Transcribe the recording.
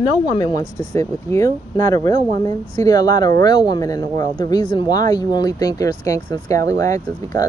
No woman wants to sit with you, not a real woman. See, there are a lot of real women in the world. The reason why you only think there's skanks and scallywags is because